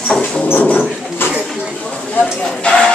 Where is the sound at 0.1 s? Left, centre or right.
Centre.